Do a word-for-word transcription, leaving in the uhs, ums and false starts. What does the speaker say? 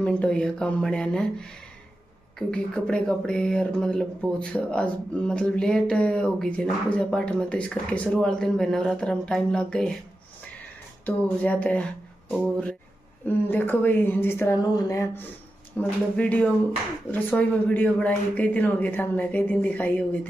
Minute हुई है काम बनया ने, क्योंकि कपड़े कपड़े यार मतलब बहुत आज मतलब लेट हो गई थी ना पूजा पाठ में, तो इस करके शुरू वाले दिन भाई नवरात्र में टाइम लग गए है तो हो जाता है। और देखो भाई जिस तरह नू ने मतलब वीडियो रसोई में वीडियो बनाई कई दिन हो गए थे हमने, कई दिन दिखाई हो गई थी।